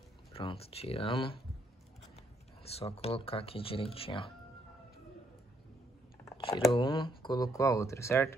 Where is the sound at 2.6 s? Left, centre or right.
Centre.